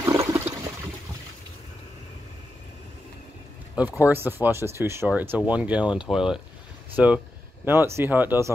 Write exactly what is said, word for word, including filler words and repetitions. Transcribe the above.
Of course the flush is too short. It's a one gallon toilet. So now let's see how it does.